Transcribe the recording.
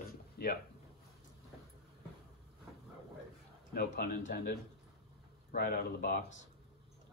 Yep. My wife. No pun intended. Right out of the box.